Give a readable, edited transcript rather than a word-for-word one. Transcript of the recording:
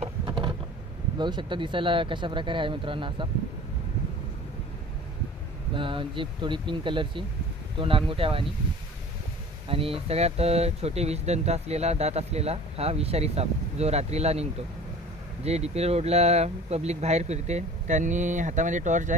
बघू शकता दिसायला कशा प्रकारे आहे मित्रांनो असा. जीभ थोडी पिंक कलरची, तोंड अंगुठ्यावानी आणि सगळ्यात छोटे विषदंत असलेला, दात असलेला हा विषारी साप जो रात्रीला निघतो. जे DP रोडला पब्लिक बाहेर फिरते त्यांनी हातामध्ये टॉर्च.